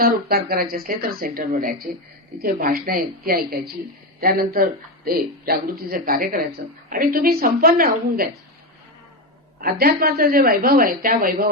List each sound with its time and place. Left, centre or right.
0.0 s a woman's voice: right
9.6 s a woman's voice: right